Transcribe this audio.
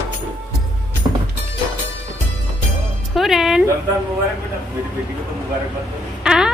हुरैन। रमजान मुबारक बेटा, मेरी बेटी को तो मुबारकबाद दो।